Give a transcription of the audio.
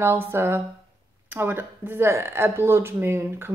Also, there's a blood moon coming.